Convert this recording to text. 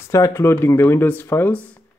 Start loading the Windows files.